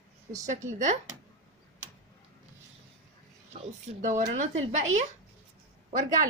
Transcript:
بالشكل ده. هقص الدورانات الباقية وارجع.